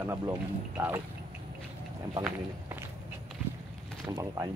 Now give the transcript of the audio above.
Karena belum tahu empang ini nih. Empang panjang.